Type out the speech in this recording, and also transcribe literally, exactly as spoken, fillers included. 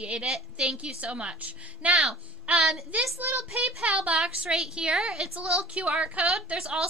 It. Thank you so much. Now, um, this little PayPal box right here, it's a little Q R code. There's also